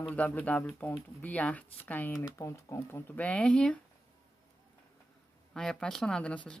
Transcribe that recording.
www.biartskm.com.br. Ai, apaixonada nessas.